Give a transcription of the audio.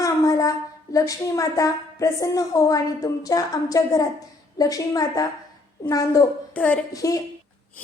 आम्हाला लक्ष्मी माता प्रसन्न हो आणि तुमच्या आमच्या घरात लक्ष्मी माता नांदो. तर ही.